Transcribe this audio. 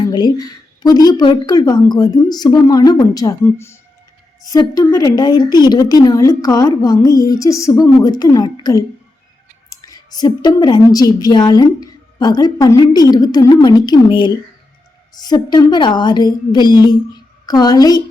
தினங்களில் புதிய பொருட்கள் வாங்குவதும் சுபமான ஒன்றாகும். செப்டம்பர் 2024 கார் வாங்க ஏற்ற சுப முகூர்த்த நாட்கள். செப்டம்பர் 5 வியாழன் பகல் 12:21 மணிக்கு மேல். செப்டம்பர் 6 வெள்ளி காலை.